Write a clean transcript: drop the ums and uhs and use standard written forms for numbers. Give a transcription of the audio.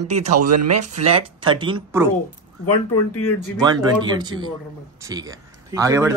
20,000 में flat 13 pro. 128 GB. 128 GB। में। ठीक है, आगे बढ़।